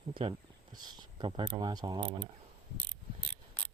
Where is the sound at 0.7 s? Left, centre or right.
Centre.